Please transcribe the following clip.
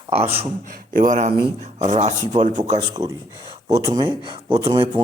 আসুন এবার আমি রাশিফল প্রকাশ করি। প্রথমে।